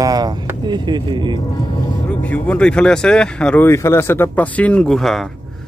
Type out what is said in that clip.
আৰু ভিউ পইণ্টটো ইফালে আছে আৰু ইফালে আছে এটা প্ৰাচীন গুহা।